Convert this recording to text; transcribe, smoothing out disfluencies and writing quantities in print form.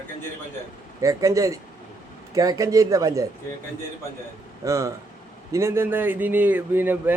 കിഴക്കഞ്ചേരി പഞ്ചായത്ത്. കിഴക്കഞ്ചേരി, കിഴക്കഞ്ചേരിത്തെ പഞ്ചായത്ത്. കിഴക്കഞ്ചേരി പഞ്ചായത്ത്. ആ, പിന്നെന്താ ഇതിന് പിന്നെ?